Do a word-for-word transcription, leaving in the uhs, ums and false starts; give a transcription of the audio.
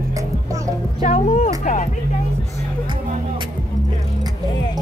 Tchau, Luca.